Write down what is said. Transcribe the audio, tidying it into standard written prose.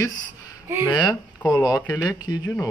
Né? Coloca ele aqui de novo.